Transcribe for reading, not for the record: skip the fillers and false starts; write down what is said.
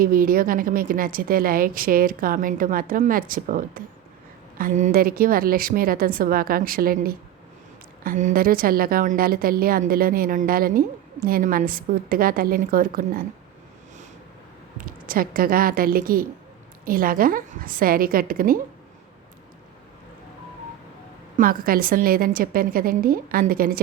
ఈ వీడియో కనుక మీకు నచ్చితే like, share, comment మాత్రం మర్చిపోవద్దు. అందరికీ వరలక్ష్మి వ్రతం శుభాకాంక్షలండి. అందరూ చల్లగా ఉండాలి తల్లి, అందులో నేను ఉండాలని నేను మనస్ఫూర్తిగా తల్లిని కోరుకున్నాను. చక్కగా ఆ తల్లికి ఇలాగా శారీ కట్టుకుని, మాకు కలసం లేదని చెప్పాను కదండి, అందుకని.